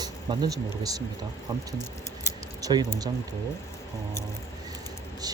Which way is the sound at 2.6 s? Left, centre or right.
Centre.